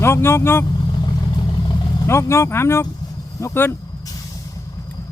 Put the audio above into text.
ยก ยก ยก ยก ยก หามยก ยกขึ้น